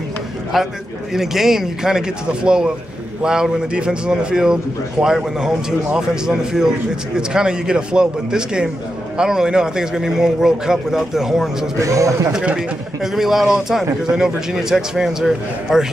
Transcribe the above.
In a game, you kind of get to the flow of loud when the defense is on the field, quiet when the home team offense is on the field. It's kind of, you get a flow, but this game, I don't really know. I think it's going to be more World Cup without the horns, those big horns. It's going to be loud all the time because I know Virginia Tech's fans are